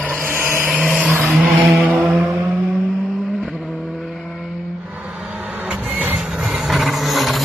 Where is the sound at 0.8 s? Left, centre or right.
Centre.